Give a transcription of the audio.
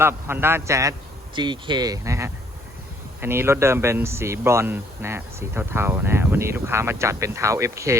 หรับ Honda Jazz GK นะฮะ คันนี้รถเดิมเป็นสีบรอนซ์นะฮะ สีเทาๆนะฮะ วันนี้ลูกค้ามาจัดเป็นเท้า FK